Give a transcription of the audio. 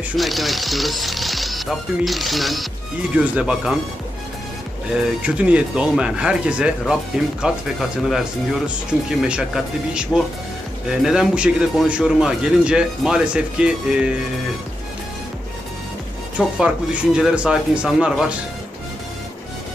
Şunu eklemek istiyoruz. Rabbim iyi düşünen, iyi gözle bakan, kötü niyetli olmayan herkese Rabbim kat ve katını versin diyoruz. Çünkü meşakkatli bir iş bu. Neden bu şekilde konuşuyorum'a gelince maalesef ki çok farklı düşüncelere sahip insanlar var.